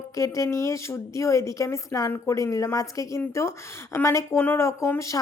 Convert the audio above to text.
কেটে নিয়ে শুদ্ধি হয়ে এদিকে আমি স্নান করে নিলাম। আজকে কিন্তু মানে কোনো রকম।